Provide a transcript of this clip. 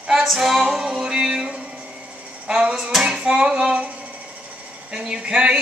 I told you I was weak for love, and you came.